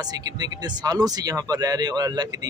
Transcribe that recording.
से, कितने कितने सालों से यहाँ पर रह रहे हैं और अल्लाह के दीन।